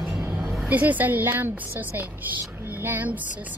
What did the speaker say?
This is a lamb sausage. Lamb sausage.